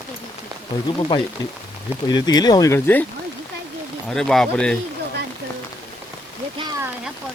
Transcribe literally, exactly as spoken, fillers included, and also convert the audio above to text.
भरपूर पण पाहिजे. हे पहिले ती गेली हो इकडची. मग ही काय गेली? अरे बापरे. दोघांचं. हे त्या ह्या.